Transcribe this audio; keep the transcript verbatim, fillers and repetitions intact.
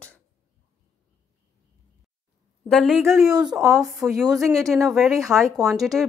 The legal use of using it in a very high quantity.